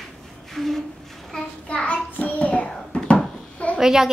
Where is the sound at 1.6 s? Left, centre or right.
Left.